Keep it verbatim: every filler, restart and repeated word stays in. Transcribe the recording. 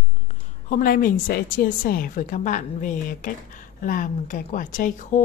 Hôm nay mình sẽ chia sẻ với các bạn về cách làm cái quả chay khô.